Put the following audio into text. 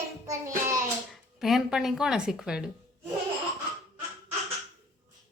બેનપણી કોણે શીખવાડ્યું?